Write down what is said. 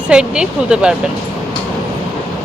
Side দিয়ে খুলতে পারবেন।